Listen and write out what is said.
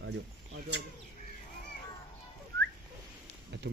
آ جاؤ۔ آ جاؤ، آ جاؤ۔